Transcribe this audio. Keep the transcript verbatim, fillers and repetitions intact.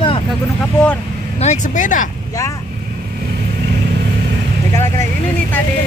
Ke Gunung Kapur. Naik sepeda? Ya. Ya, gara-gara ini nih tadi.